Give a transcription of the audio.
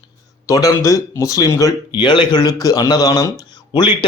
தொடர்ந்து முஸ்லிம்கள் ஏழைகளுக்கு அன்னதானம் உள்ளிட்ட